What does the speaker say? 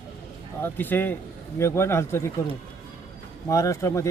अतिशय वेगवान हालचाली करून महाराष्ट्रामध्ये.